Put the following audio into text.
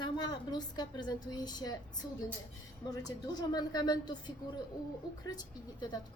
Sama bluzka prezentuje się cudnie. Możecie dużo mankamentów figury ukryć i dodatkowo.